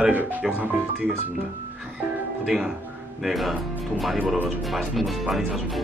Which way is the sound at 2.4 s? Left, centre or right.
Centre.